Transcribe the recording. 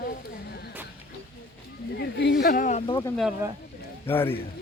இருக்கீங்களா? நான் அந்த பக்கம் தேடுறேன். யாரு?